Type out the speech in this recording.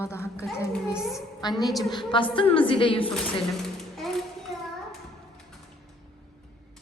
Da hakikaten mis. Anneciğim, bastın mı zile Yusuf Selim? Evet ya.